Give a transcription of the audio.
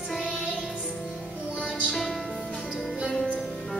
Days watching from the window.